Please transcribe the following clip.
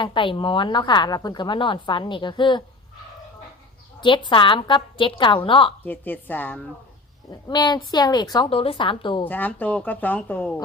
ไต่หมอนเนาะค่ะ แล้วเพิ่นก็มานอนฝันนี่ก็คือ73กับ79เนาะ 773 แม่นเสียงเลขสองตัวหรือสามตัว สามตัวกับสองตัว